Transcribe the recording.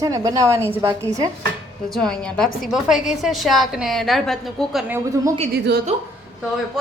છે ને બનાવવાની જ બાકી છે. તો જો અહીંયા લાપસી બફાઈ ગઈ છે, શાક ને દાળ ભાતનું કુકર ને એવું બધું મૂકી દીધું હતું. તો હવે.